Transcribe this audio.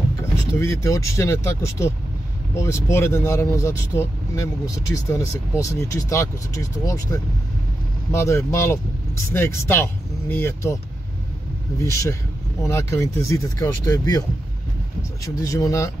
Kao što vidite, očišćeno je tako što ove sporedne, naravno, zato što ne mogu se čiste, one se poslednji čiste, ako se čiste uopšte, mada je malo sneg stao, nije to više onakav intenzitet kao što je bio. Sad ćemo da iđemo na